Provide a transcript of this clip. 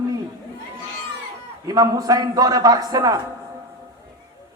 ইমাম হুসাইন দরে বাকছে না।